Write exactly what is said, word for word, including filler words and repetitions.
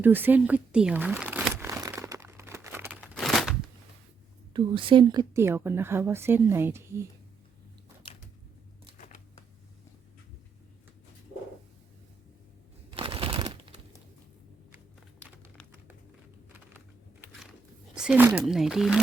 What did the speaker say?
ดูเส้นก๋วยเตี๋ยว ดูเส้นก๋วยเตี๋ยวกันนะคะ ว่าเส้นไหนที่ เส้นแบบไหนดีนะ